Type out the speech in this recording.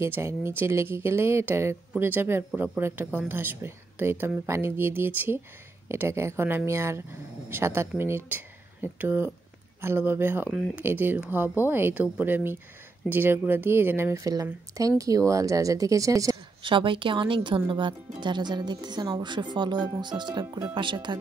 যায়, নিচে লেগে গেলে এটা পুড়ে যাবে আর পুরো পুরো একটা গন্ধ আসবে। তো এই তো আমি পানি দিয়ে দিয়েছি। এটাকে এখন আমি আর 7-8 মিনিট একটু ভালোভাবে এই যে হব। এই তো উপরে আমি জিরার গুঁড়া দিয়ে এই যে নামিয়ে ফেললাম। Thank you all যারা যারা দেখেছেন সবাইকে অনেক ধন্যবাদ। যারা যারা দেখতেছেন অবশ্যই ফলো এবং সাবস্ক্রাইব করে পাশে থাকবেন।